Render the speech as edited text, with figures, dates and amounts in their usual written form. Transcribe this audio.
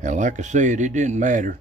And like I said, it didn't matter.